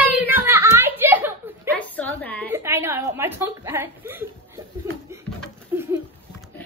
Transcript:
You know what I do? I saw that. I know, I want my tongue back.